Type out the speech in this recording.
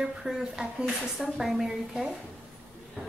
Proof Acne System by Mary Kay.